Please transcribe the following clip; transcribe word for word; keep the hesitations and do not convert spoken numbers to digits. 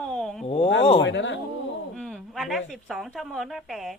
มง โอ้ น่ารวยนะนะ อืมวันละสิบสองชั่วโมงตั้งแต่